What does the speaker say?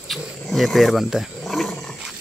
ये पेयर बनता है।